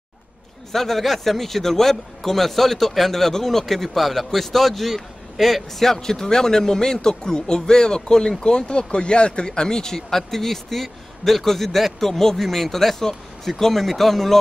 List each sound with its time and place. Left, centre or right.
0.7 s a man's voice: centre
5.9 s a man's voice: centre